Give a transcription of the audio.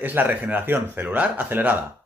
Es la regeneración celular acelerada.